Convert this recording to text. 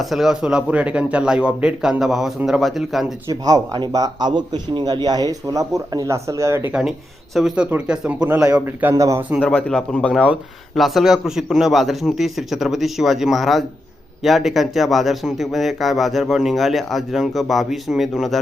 लासलगाव सोलापूर या ठिकाणच्या live update कांदा भावासंदर्भातील कांद्याचे भाव आणि आवक कशी निघाली आहे सोलापूर आणि लासलगाव या ठिकाणी सविस्तर थोडक्यात संपूर्ण लाईव्ह अपडेट कांदा भावासंदर्भातील आपण बघणार आहोत. लासलगाव कृषी उत्पन्न बाजार समिती श्री छत्रपती शिवाजी महाराज या ठिकाणच्या बाजार समितीमध्ये काय बाजारभाव निघाले आज दिनांक 22 मे 2000.